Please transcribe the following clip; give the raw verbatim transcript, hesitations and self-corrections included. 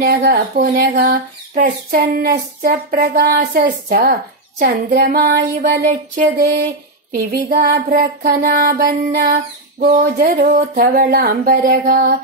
പുനഃ പ്രച്ഛന്നശ്ച പ്രകാശശ്ച ചന്ദ്രമാ ഇവ ലക്ഷ്യതേ. വിവിധാഭ്രഖനാപന്ന ഗോചരോ ധവളാംബരഃ.